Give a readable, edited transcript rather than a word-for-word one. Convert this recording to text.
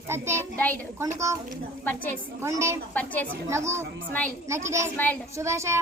ಸತ್ತೆ. Died. ಕೊಂಡುಕೋ. Purchase. ಕೊಂಡೆ. Purchased. ನಗು. Smile. ನಕ್ಕಿದೆ. Smiled. ಶುಭಾಶಯ.